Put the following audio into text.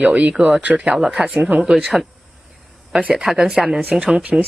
有一个枝条了，它形成对称，而且它跟下面形成平。